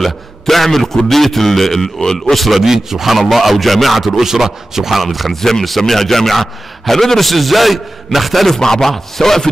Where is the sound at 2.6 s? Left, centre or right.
Centre.